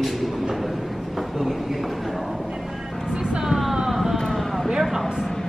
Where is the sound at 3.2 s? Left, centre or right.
Right.